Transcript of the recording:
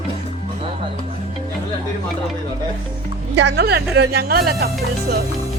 ഞങ്ങൾ രണ്ടുപേരും, ഞങ്ങളല്ല കപ്പിൾസ്.